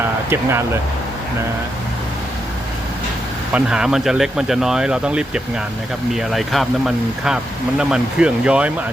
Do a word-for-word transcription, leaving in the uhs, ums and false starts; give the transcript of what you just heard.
เก็บงานเลยนะ ปัญหามันจะเล็กมันจะน้อยเราต้องรีบเก็บงานนะครับ มีอะไรคราบน้ำมันคราบมันน้ำมันเครื่องย้อยมันอาจ